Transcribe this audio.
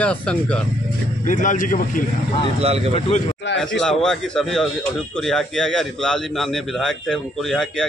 शंकर रीतलाल जी के वकील हैं। रीतलाल के वकील। फैसला हुआ कि सभी अभियुक्त को रिहा किया गया। रीतलाल जी माननीय विधायक थे, उनको रिहा किया।